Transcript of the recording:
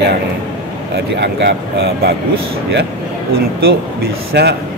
Yang dianggap bagus ya untuk bisa.